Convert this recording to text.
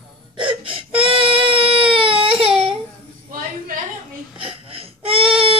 Why are you mad at me?